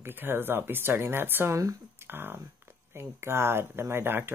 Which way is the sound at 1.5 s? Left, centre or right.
Right.